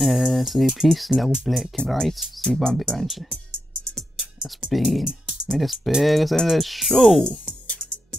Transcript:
Siphi? Sila ku black, right? Sibambe kanje, asibhekeni, kumele sibheke, senze sure.